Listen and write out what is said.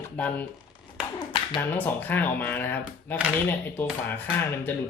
ดัน ดันทั้งสองข้างออกมานะครับ แล้วคราวนี้เนี่ยไอตัวฝาข้างเนี่ยมันจะหลุด